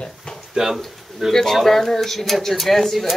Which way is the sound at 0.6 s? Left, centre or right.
Centre.